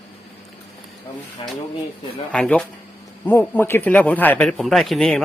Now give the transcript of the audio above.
ทำหางยกนี่เสร็จแล้ว หางยก เมื่อคลิปที่แล้วผมถ่ายไปผมได้แค่นี้เอง